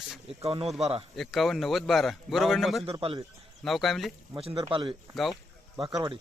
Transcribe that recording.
519012. 519012, बरोबर नंबर. मच्छिंदर पालवे. नाव काय म्हणले? मच्छिंदर पालवे. गाव? भाकरवाडी.